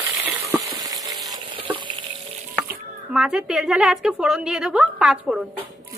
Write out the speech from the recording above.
মাছের তেল ঝালে আজকে ফোড়ন দিয়ে দেবো 5 ফোড়ন।